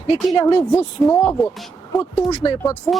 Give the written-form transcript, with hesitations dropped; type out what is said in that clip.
Які лягли в основу потужної платформи.